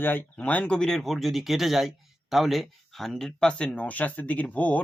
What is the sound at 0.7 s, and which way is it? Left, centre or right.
Speech, centre.